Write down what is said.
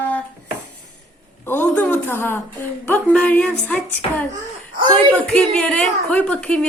Oldu mu Taha? Bak Meryem saç çıkar. Koy bakayım yere. Koy bakayım.